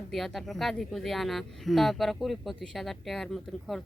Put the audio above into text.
দিয়া, তারপর কাজী কুজি আনা, তারপরে 20-25 হাজার টাকার মতন খরচ।